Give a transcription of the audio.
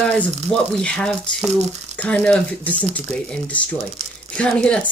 Guys, of what we have to kind of disintegrate and destroy. You kind of hear that.